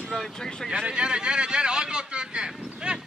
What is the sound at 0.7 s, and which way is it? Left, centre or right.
Vehicle, right.